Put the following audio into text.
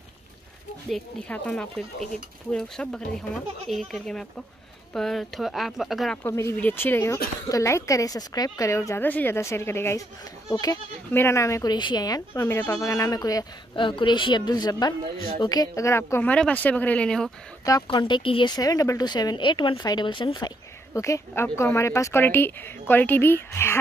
दिखाता हूँ मैं आपको एक एक पूरे सब बकरे दिखाऊंगा एक एक करके मैं आपको। पर आप अगर आपको मेरी वीडियो अच्छी लगी हो तो लाइक करें, सब्सक्राइब करें और ज़्यादा से ज़्यादा शेयर करें गाइस। ओके, मेरा नाम है कुरैशी अयान और मेरे पापा का नाम है कुरैशी अब्दुल जब्बार। ओके, अगर आपको हमारे पास से बकरे लेने हो तो आप कांटेक्ट कीजिए 7227815775। ओके, आपको हमारे पास क्वालिटी भी।